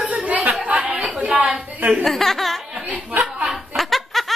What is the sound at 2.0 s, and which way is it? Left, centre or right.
Speech, centre.